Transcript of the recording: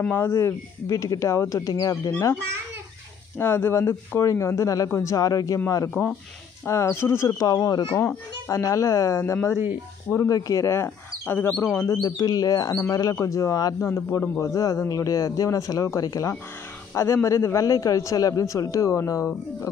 நேரமாவது வீட்டுக்கிட்ட அவுத்து விட்டிங்க அப்படின்னா அது வந்து கோழிங்க வந்து நல்லா கொஞ்சம் ஆரோக்கியமாக இருக்கும், சுறுசுறுப்பாகவும் இருக்கும். அதனால் இந்த மாதிரி முருங்கைக்கீரை, அதுக்கப்புறம் வந்து இந்த புல்லு அந்த மாதிரிலாம் கொஞ்சம் அறுத்து வந்து போடும்போது அதுங்களுடைய தீவன செலவு குறைக்கலாம். அதே மாதிரி இந்த வெள்ளை கழிச்சல் அப்படின்னு சொல்லிட்டு ஒன்று.